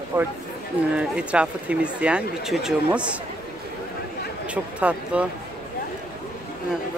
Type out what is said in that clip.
Etrafı temizleyen bir çocuğumuz. Çok tatlı.